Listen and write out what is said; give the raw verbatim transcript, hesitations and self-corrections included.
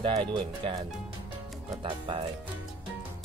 ได้ด้วยเหมือนกัน ก็ตัดไป